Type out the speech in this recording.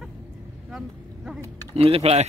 Mĭ plai.